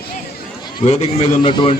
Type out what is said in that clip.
వేదిక మీద ఉన్నటువంటి.